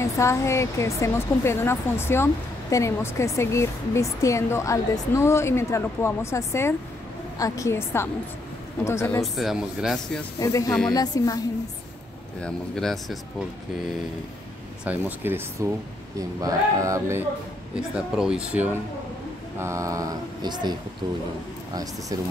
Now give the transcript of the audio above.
Mensaje que estemos cumpliendo una función, tenemos que seguir vistiendo al desnudo y mientras lo podamos hacer, aquí estamos. Entonces te damos gracias. Les dejamos las imágenes. Te damos gracias porque sabemos que eres tú quien va a darle esta provisión a este hijo tuyo, a este ser humano.